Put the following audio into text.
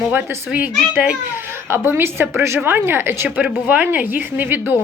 Своїх дітей або місце проживання чи перебування їх невідомо.